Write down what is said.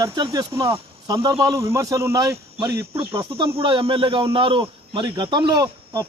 చర్చలు చేసుకున్న సందర్భాలు, విమర్శలు ఉన్నాయి. మరి ఇప్పుడు ప్రస్తుతం కూడా ఎమ్మెల్యేగా ఉన్నారు. మరి గతంలో